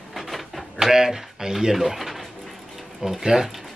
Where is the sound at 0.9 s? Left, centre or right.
Centre.